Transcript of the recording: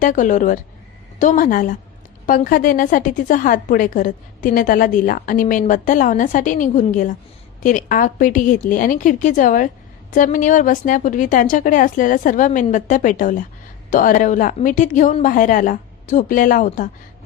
त्या कलोरवर, तो म्हणाला. पंखा देण्यासाठी तिचा हात पुढे करत तिने त्याला दिला आणि मेणबत्त्या लावण्यासाठी निघून गेला. तिने आगपेटी घेतली आणि खिडकीजवळ जमिनीवर बसण्यापूर्वी त्यांच्याकडे असलेल्या सर्व मेणबत्त्या पेटवल्या. तो आरवला मिठीत घेऊन बाहेर आला. झोपलेला होता.